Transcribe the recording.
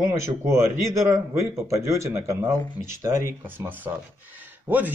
С помощью QR-ридера вы попадете на канал Мечтарий Космосад. Вот.